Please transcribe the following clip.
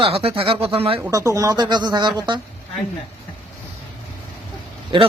হাতে থাকার কথা নয়, ওটা তো ওনাদের কাছে থাকার কথা। এটা।